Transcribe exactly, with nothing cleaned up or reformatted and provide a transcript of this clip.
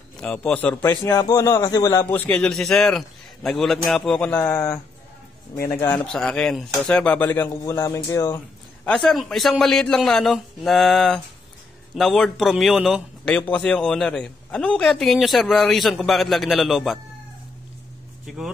Opo, surprise nga po, no? Kasi wala po schedule si sir. Nagulat nga po ako na may naghahanap sa akin. So sir, babalikan ko po namin kayo. Ah sir, isang maliit lang na ano, na na word from you, no? Kayo po kasi yung owner eh. Ano kaya tingin niyo, sir, reason kung bakit lagi nalolobat? Siguro.